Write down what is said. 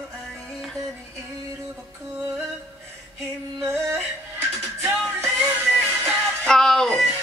Oh.